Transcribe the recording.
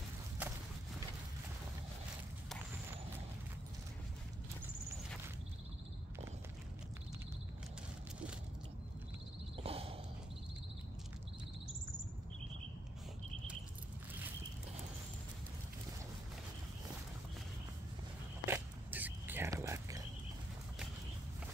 This Cadillac.